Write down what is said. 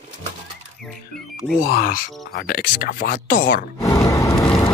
Wah, ada ekskavator.